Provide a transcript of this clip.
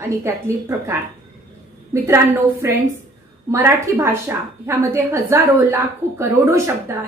आणि त्यातले प्रकार. मित्रांनो, फ्रेंड्स, मराठी भाषा ह्यामध्ये हजारो, लाखो, करोडो शब्द.